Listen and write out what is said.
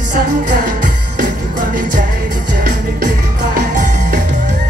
สำคัญมันคือความในใจที่จะไม่เปลี่ยนไป